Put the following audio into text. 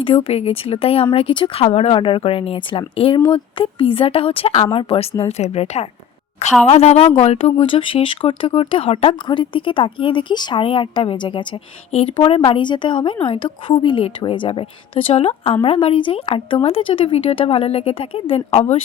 খিদেও পেয়ে গেছিলো, তাই আমরা কিছু খাবারও অর্ডার করে নিয়েছিলাম। এর মধ্যে পিৎজাটা হচ্ছে আমার পার্সোনাল ফেভারেট। হ্যাঁ, খাওয়া দাওয়া গল্প গুজব শেষ করতে করতে হঠাৎ ঘড়ির দিকে তাকিয়ে দেখি 8:30 বেজে গেছে। এরপরে বাড়ি যেতে হবে, নয়তো খুবই লেট হয়ে যাবে। তো চলো আমরা বাড়ি যাই। আর তোমাদের যদি ভিডিওটা ভালো লেগে থাকে দেন অবশ্যই।